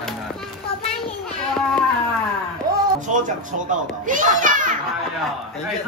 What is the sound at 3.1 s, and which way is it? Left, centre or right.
A child's voice, right.